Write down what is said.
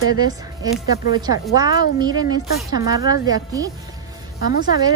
Ustedes aprovechar. Wow, miren estas chamarras de aquí. Vamos a ver.